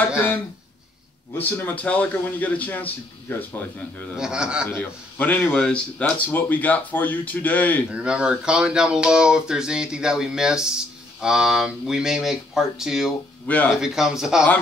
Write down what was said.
In. Listen to Metallica when you get a chance. You guys probably can't hear that on the video. But anyways, that's what we got for you today. And remember, comment down below if there's anything that we miss. We may make part 2 if it comes up.